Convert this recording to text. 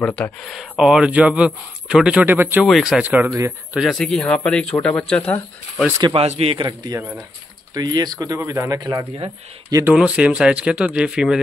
पड़ता है। और जब छोटे छोटे बच्चे वो एक साइज कर दिए, तो जैसे कि यहाँ पर एक छोटा बच्चा था और इसके पास भी एक रख दिया मैंने, तो ये इसको देखो अभी दाना खिला दिया है। ये दोनों सेम साइज के, तो ये फीमेल।